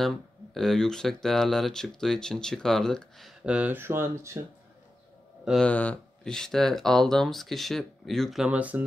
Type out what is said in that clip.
Nem yüksek değerlere çıktığı için çıkardık. Şu an için işte aldığımız kişi yüklemesini.